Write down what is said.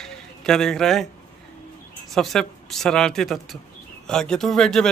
क्या देख रहा है? सबसे शरारती तत्व। आगे तू बैठ जा।